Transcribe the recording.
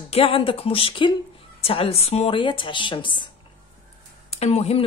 كاع عندك مشكل تاع السموريه تاع الشمس. المهم.